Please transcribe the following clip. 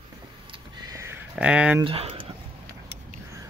And